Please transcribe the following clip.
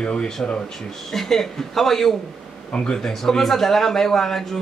Oui, shout out Chiefs. How are you? I'm good, thanks. How are you? Comment ça, Dalara Maïwa Radio?